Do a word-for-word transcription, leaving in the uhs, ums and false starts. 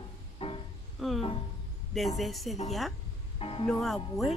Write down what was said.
Mm, desde ese día no ha vuelto.